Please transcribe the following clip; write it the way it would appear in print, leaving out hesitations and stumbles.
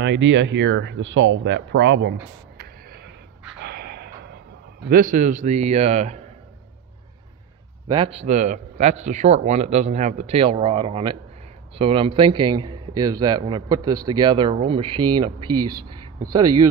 Idea here to solve that problem. This is the that's the short one. It doesn't have the tail rod on it. So what I'm thinking is that when I put this together, we'll machine a piece. Instead of